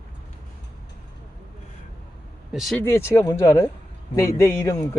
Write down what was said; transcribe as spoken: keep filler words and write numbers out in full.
씨디에이치가 뭔지 알아요? 내, 내 이름 그.